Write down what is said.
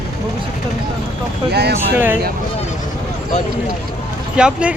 बघू शकता मित्रांनो, टॉप क्वालिटी शेळ्या आहे. ही आपली आहे.